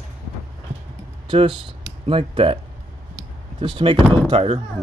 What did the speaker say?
Just like that. Just to make it a little tighter.